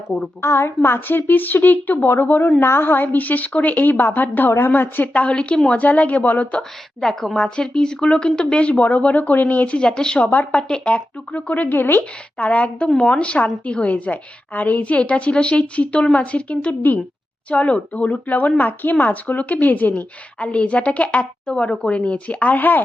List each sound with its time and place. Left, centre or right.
0.4 s a woman's voice: left
6.6 s a woman's voice: centre; by 9.7 s left
9.7 s a woman's voice: centre
10.2 s speech: left
10.5 s a woman's voice: left
12.4 s a woman's voice: left
20.0 s a woman's voice: left
21.4 s a woman's voice: centre; by 22.8 s left